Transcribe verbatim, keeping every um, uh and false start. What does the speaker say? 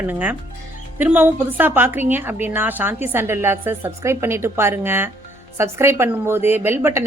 பண்ணுங்கள். திரும்பவும் புதுசாக பார்க்குறீங்க அப்படின்னா சாந்தி சாண்டல் வ்லாக்ஸை சப்ஸ்கிரைப் பண்ணிட்டு பாருங்கள். சப்ஸ்கிரைப் பண்ணும்போது பெல் பட்டனை.